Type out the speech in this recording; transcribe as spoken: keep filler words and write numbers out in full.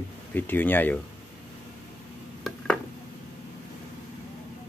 Videonya yo.